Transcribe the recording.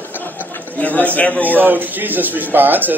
Never, never worked. So Jesus' response.